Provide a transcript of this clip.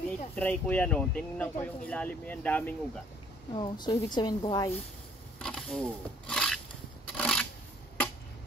Try ko yan, oh. Tingnan ko yung ilalim yan, daming ugat. Oh, so ibig sabihin buhay. Oo.